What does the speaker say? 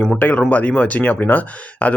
முட்டைகள் ரொம்ப அதிகமாக வச்சிங்க அப்படின்னா அது